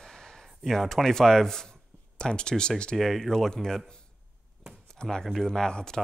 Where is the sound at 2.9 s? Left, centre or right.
Centre.